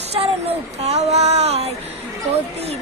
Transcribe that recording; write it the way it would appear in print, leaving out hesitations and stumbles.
নৌকাওয়াই প্রতি।